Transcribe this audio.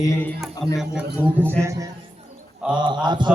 અમને ખૂબ દુઃખ છે. આપ.